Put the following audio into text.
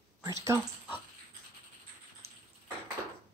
Where'd it go?